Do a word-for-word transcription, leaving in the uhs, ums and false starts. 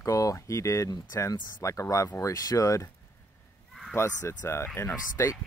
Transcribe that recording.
Heated, intense, like a rivalry should. Plus, it's an interstate